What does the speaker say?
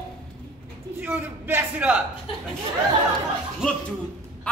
You mess it up. Look, dude.